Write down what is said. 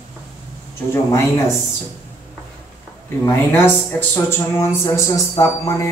જોજો, માઇનસ છે, -196 અંશ સેલ્સિયસ તાપમાને.